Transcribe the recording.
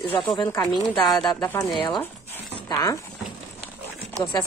Eu já tô vendo o caminho da panela, tá? O processo.